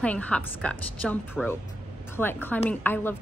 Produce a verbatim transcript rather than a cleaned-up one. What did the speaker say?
Playing hopscotch, jump rope, play, climbing. I love